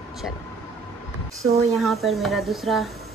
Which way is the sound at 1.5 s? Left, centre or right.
Right.